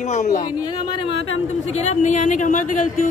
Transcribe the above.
मामला। कोई नहीं है हमारे वहाँ पे, हम तुमसे कह रहे हैं अब नहीं आने का, हमारी तो गलती।